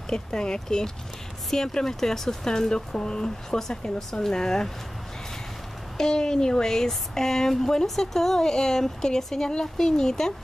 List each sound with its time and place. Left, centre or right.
0.1 s speech: centre
5.9 s speech: centre